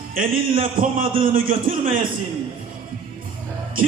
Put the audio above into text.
Elinle komadığını götürmeyesin.